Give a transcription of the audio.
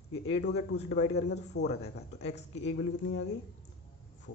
ये 8 हो गया, 2 से डिवाइड करेंगे तो 4 आ जाएगा, तो x की एक वैल्यू कितनी आ गई, 4।